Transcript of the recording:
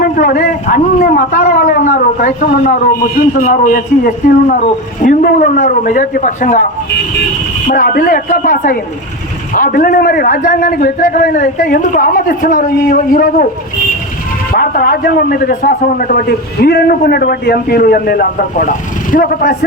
పార్లమెంట్లోనే అన్ని మతాల వాళ్ళు ఉన్నారు, క్రైస్తవులు ఉన్నారు, ముస్లిమ్స్ ఉన్నారు, ఎస్సీ ఎస్టీలు ఉన్నారు, హిందువులు ఉన్నారు మెజార్టీ పక్షంగా. మరి ఆ బిల్లు ఎట్లా పాస్ అయ్యింది? ఆ బిల్లుని మరి రాజ్యాంగానికి వ్యతిరేకమైనది అయితే ఎందుకు ఆమోదిస్తున్నారు? ఈరోజు భారత రాజ్యాంగం మీద విశ్వాసం ఉన్నటువంటి మీరెన్నుకున్నటువంటి ఎంపీలు, ఎమ్మెల్యేలు అందరూ కూడా ఇది ఒక ప్రశ్న.